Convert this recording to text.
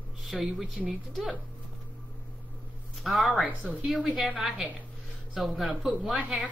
Show you what you need to do. All right, so here we have our half. So we're going to put one half.